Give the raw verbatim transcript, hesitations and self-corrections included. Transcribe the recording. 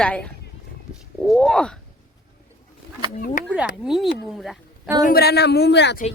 ઓ Bumrah, mini Bumrah. બુમરાના મુમરા થઈ.